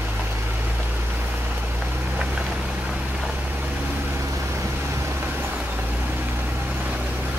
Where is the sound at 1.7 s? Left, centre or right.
Right.